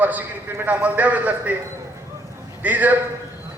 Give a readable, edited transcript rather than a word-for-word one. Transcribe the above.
वार्षिक इन्क्रीमेंट आम्हाला द्यावीच लागते. ती जर.